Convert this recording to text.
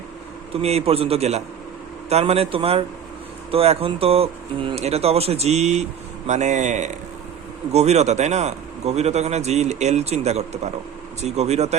তুমি এই পর্যন্ত গেলা। তার মানে তোমার তো এখন তো এটা তো অবশ্যই জি মানে গভীরতা, তাই না? গভীরতা এখানে জি এল চিন্তা করতে পারো, জি গভীরতা।